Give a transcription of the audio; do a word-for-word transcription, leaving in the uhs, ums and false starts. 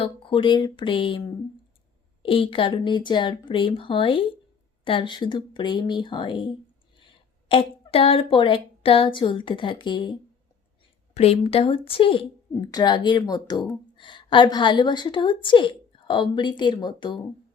অক্ষরের প্রেম। এই কারণে যার প্রেম হয় তার শুধু প্রেমই হয়, একটার পর একটা চলতে থাকে। প্রেমটা হচ্ছে ড্রাগের মতো, আর ভালোবাসাটা হচ্ছে অমৃতের মতো।